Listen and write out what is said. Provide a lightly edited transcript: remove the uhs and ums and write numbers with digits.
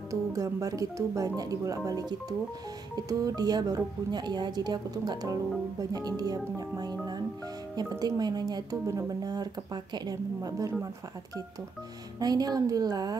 Gambar gitu banyak dibolak-balik gitu, itu dia baru punya ya. Jadi aku tuh nggak terlalu banyakin dia punya mainan, yang penting mainannya itu benar-benar kepake dan bermanfaat gitu. Nah ini alhamdulillah.